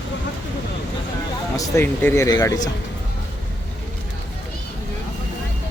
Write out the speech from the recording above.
मस्त इंटेरियर आहे गाडीचा.